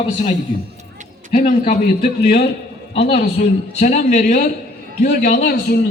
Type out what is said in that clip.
Kapısına gidiyor. Hemen kapıyı tıklıyor. Allah Resulü selam veriyor. Diyor ki Allah Resulü'nün